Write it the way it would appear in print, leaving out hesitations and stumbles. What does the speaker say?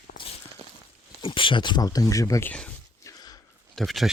Przetrwał ten grzybek. Te wcześniej.